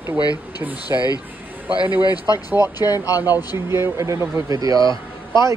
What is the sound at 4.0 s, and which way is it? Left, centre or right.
Speech, right.